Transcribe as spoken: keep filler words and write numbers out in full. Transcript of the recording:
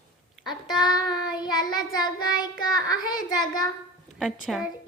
आता याला जागा आहे का? आहे जागा. अच्छा. तर.